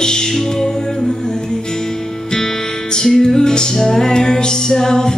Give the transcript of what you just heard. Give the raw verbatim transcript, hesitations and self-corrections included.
Shoreline to tie herself.